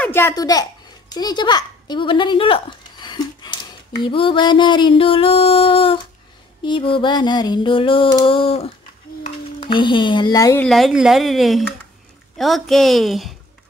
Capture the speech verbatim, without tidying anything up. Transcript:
Jatuh, Dek. Sini coba, Ibu benerin dulu. Ibu benerin dulu. Ibu benerin dulu. Hehe, lari lari lari. Oke.